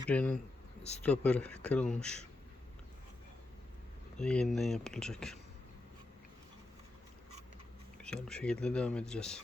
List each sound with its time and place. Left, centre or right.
0.1 s speech: centre
0.8 s speech: left
1.0 s speech: centre
4.2 s speech: centre
8.0 s speech: centre